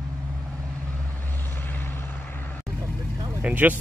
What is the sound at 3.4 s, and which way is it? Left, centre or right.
Vehicle, right.